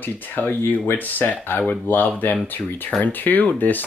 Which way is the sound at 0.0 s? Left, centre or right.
Left.